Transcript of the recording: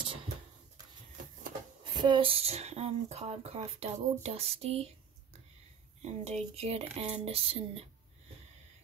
First Cardcraft double, Dusty, and a Jed Anderson.